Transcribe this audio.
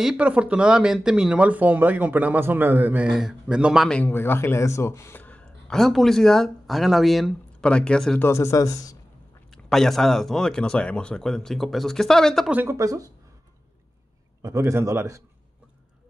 Pero afortunadamente mi nueva alfombra que compré en Amazon no mamen, güey, bájenle a eso. Hagan publicidad, háganla bien. ¿Para qué hacer todas esas payasadas, no? De que no sabemos, recuerden, 5 pesos. ¿Qué está a la venta por 5 pesos? Espero que sean dólares.